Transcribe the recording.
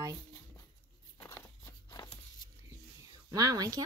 Wow, I can't.